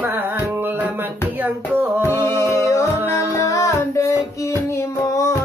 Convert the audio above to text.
Mang lah mandiang ko. Iyo nan landai kini mo.